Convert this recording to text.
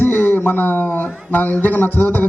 మన నా నిజంగా నచ్చదేవతగా.